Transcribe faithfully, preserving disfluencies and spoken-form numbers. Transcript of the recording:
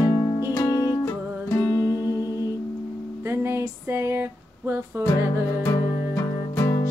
Equally. The naysayer will forever.